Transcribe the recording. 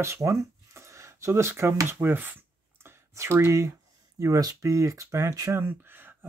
S1. So this comes with 3 USB expansion.